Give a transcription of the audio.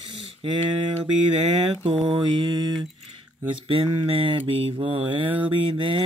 It'll be there for you. It's been there before. It'll be there.